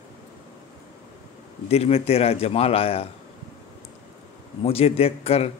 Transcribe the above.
दिल में तेरा जमाल आया। मुझे देखकर।